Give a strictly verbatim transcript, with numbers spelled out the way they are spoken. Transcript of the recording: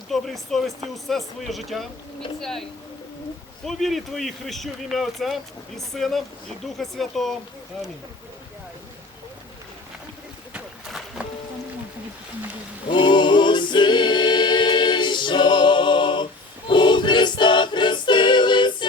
Добрій совісті усе своє життя? Обіцяю. По вірі твоїй хрещу в ім'я Отця і Сина, і Духа Святого. Амінь. Усі, що у Христа хрестилися.